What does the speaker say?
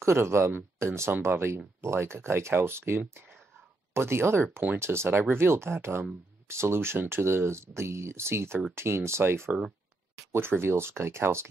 Could have been somebody like Gaikowski. But the other point is that I revealed that solution to the Z13 cipher, which reveals Gaikowski